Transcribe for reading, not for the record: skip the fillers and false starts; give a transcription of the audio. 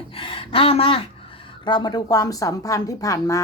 มา เรามาดูความสัมพันธ์ที่ผ่านมา